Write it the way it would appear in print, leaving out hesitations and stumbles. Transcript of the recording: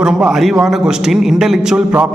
ரொம்ப அறிவான question. Intellectual.